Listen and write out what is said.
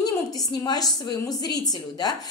Минимум ты снимаешь своему зрителю, да?